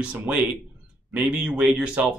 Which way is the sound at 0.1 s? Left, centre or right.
Centre.